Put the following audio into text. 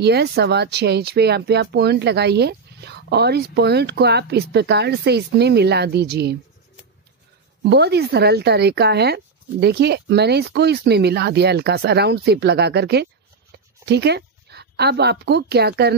यह 6.25 इंच पे यहाँ पे आप पॉइंट लगाइए और इस पॉइंट को आप इस प्रकार से इसमें मिला दीजिए। बहुत ही सरल तरीका है। देखिए मैंने इसको इसमें मिला दिया हल्का सा राउंड शेप लगा करके, ठीक है। अब आपको क्या करना।